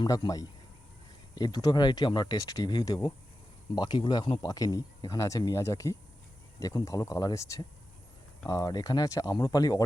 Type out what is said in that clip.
মাই, এই দুটো ভ্যারাইটি আমরা টেস্ট রিভিউ দেবো। বাকিগুলো এখনও পাকেনি। এখানে আছে মিয়াজাকি, দেখুন ভালো কালার এসছে। আর এখানে আছে আম্রপালি।